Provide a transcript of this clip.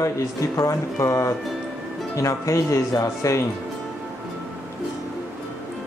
Is different, but inner pages are same.